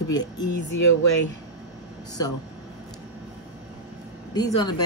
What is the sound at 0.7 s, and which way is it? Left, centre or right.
Speech, left.